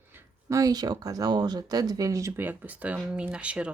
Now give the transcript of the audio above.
No i się okazało, że te dwie liczby jakby stoją mi na środku.